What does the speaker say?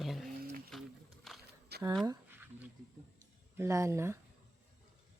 Yan. Ha? Wala na.